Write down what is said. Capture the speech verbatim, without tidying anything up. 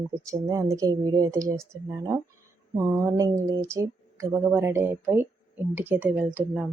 అనిపించింది. అందుకే ఈ వీడియో అయితే చేస్తున్నాను. మార్నింగ్ లేచి గబగబా రెడీ అయిపోయి ఇంటికైతే వెళ్తున్నాము.